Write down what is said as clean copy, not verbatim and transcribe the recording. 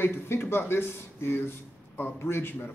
Way to think about this is a bridge metaphor.